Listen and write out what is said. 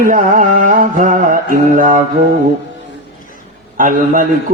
ইলাহা ইল্লাহু আল মালিক।